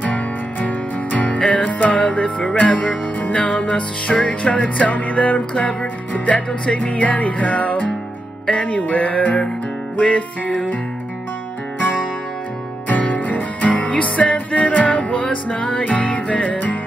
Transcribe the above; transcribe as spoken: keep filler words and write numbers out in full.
And I thought I'd live forever, but now I'm not so sure. You're trying to tell me that I'm clever, but that don't take me anyhow, anywhere with you. You said that I was naive and